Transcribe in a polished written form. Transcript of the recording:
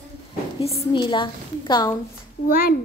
Yes, Mila, count. 1.